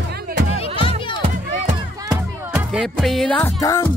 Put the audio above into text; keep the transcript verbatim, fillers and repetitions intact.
Que pidas cambio.